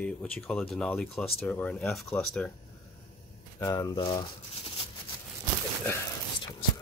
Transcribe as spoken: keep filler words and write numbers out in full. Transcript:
What you call a Denali cluster or an F cluster. And uh, let's turn this.